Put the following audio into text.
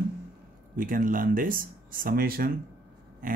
We can learn this summation.